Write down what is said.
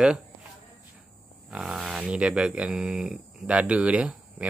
Ni dia bahagian dada dia.